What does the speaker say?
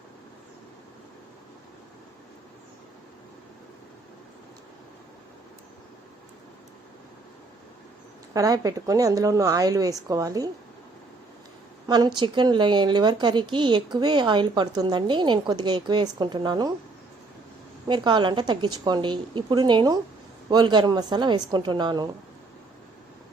కడాయి పెట్టుకొని అందులో ఆయిల్ వేసుకోవాలి. మనం చికెన్ లివర్ కర్రీకి ఎక్కువే ఆయిల్ పడుతుందండి. నేను కొద్దిగా ఎక్కువ వేసుకుంటున్నాను, మీరు కావాలంటే తగ్గించుకోండి. ఇప్పుడు నేను ఓల్ గరం మసాలా వేసుకుంటున్నాను.